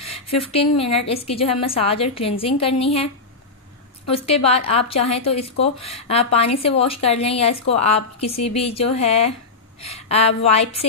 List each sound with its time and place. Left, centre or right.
0.4 s a woman's voice: centre
4.1 s a woman's voice: centre